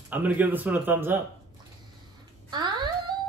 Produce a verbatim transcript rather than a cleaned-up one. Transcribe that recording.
I'm gonna give this one a thumbs up. I